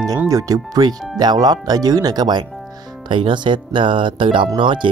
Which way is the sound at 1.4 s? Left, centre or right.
Right.